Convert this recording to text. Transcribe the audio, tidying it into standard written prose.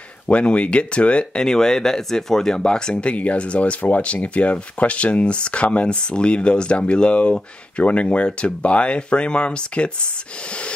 When we get to it. Anyway, that is it for the unboxing. Thank you guys as always for watching. If you have questions, comments, leave those down below. If you're wondering where to buy Frame Arms kits,